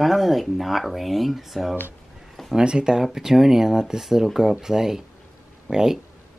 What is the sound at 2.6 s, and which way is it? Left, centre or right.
Speech, right.